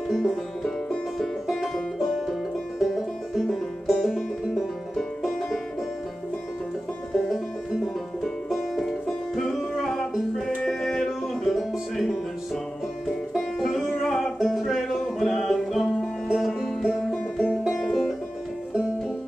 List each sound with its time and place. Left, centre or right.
0.1 s music: centre
4.9 s music: centre
7.1 s music: centre
16.6 s music: centre
17.4 s music: centre
17.8 s music: centre